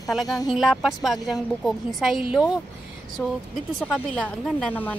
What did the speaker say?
Talagang hinglapas ba ang bukog, hingsaylo. So dito sa kabila, ang ganda naman.